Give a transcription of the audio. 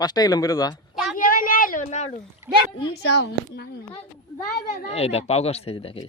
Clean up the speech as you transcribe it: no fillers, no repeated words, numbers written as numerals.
5টা গেলাম বেরো যা। এই দেখ পাও গাছ থেকে দেখ।